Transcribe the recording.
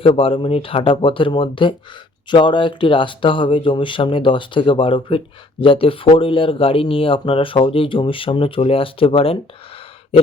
12 minute হাঁটা পথের মধ্যে। চওড়া একটি রাস্তা হবে জমির সামনে 10 থেকে 12 ফিট, যাতে ফোর হুইলার গাড়ি নিয়ে আপনারা সহজেই জমির সামনে চলে আসতে পারেন।